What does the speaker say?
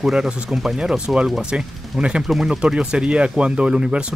curar a sus compañeros o algo así. Un ejemplo muy notorio sería cuando el universo